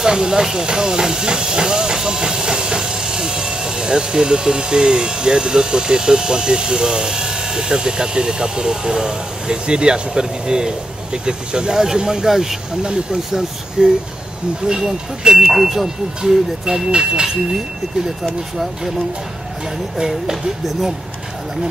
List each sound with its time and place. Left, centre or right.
0.0 s speech: centre
12.8 s speech: right
20.1 s speech: centre